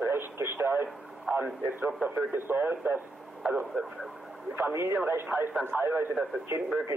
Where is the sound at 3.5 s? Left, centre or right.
Right.